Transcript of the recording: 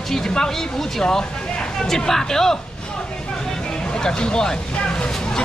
饲一包159，100条。你食凊彩。